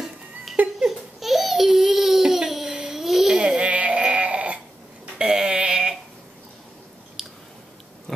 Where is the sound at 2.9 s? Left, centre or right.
Centre.